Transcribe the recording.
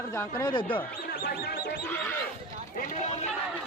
జంకనేది వద్దు.